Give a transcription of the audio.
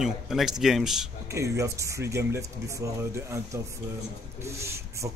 The next games. Okay, we have 3 games left before the end of before.